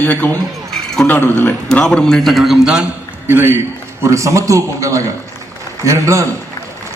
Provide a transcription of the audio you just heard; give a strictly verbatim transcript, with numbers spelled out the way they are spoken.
இயக்கமும் கொண்டாடுவதில்லை. திராவிட முன்னேற்ற கழகம் தான் இதை ஒரு சமத்துவ பொங்கலாக, ஏனென்றால்.